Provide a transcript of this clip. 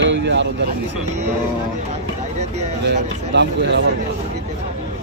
ওই যে আরো দাঁড়িয়ে নিছে। দাম কই আবার।